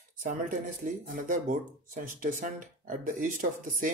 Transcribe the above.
Simultaneously, another boat stationed at the east of the same